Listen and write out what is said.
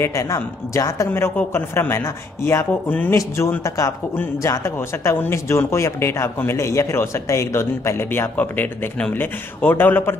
है ना, जहाँ तक मेरे को कन्फर्म है ना, ये आपको 19 जून तक आपको जहाँ तक हो सकता है 19 जून को ये अपडेट आपको मिले, या फिर हो सकता है 1-2 दिन पहले भी आपको अपडेट देखने को मिले। और डेवलपर।